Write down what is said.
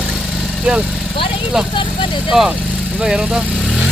ल ल हेरौँ त।